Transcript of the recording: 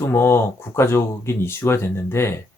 뭐 국가적인 이슈가 됐는데.